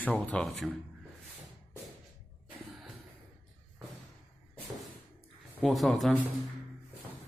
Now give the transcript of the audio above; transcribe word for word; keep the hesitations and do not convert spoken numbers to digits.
Uşaq otağı kimi. Bu otaqdan.